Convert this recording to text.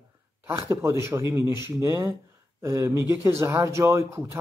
تخت پادشاهی مینشینه، می‌گه که ز هر جای کوته.